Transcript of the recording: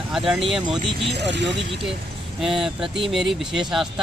आदरणीय मोदी जी और योगी जी के प्रति मेरी विशेष आस्था।